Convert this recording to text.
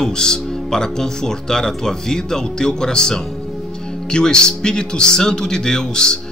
Deus para confortar a tua vida, o teu coração. Que o Espírito Santo de Deus